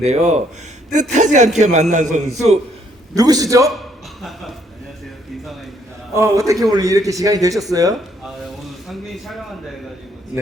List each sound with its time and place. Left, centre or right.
0.0 s speech: right
3.2 s a man's voice: centre
4.2 s a man's voice: centre
6.1 s a man's voice: centre
8.9 s a man's voice: centre